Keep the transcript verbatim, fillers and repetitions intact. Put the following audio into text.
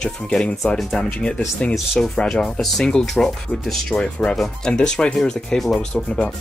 From getting inside and damaging it. This thing is so fragile. A single drop would destroy it forever. And this right here is the cable I was talking about.